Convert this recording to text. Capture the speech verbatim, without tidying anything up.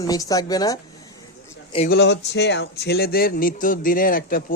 Mix থাকবে না। এগুলো হচ্ছে ছেলেদের নিত্য দিনের একটা।